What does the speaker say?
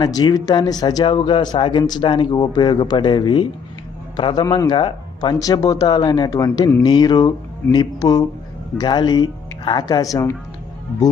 జీవితాన్ని సజావుగా సాగించడానికి ఉపయోగపడేవి ప్రథమంగా పంచభూతాలైనటువంటి నీరు, నిప్పు, గాలి, ఆకాశం, భూమి.